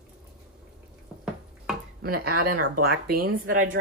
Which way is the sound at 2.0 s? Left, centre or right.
Right.